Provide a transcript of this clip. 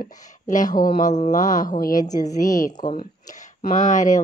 ലഹുമല്ലാഹു യജ്സീകും. മാ.